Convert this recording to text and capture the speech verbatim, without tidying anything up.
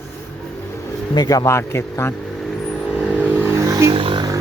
Mega Market'ten.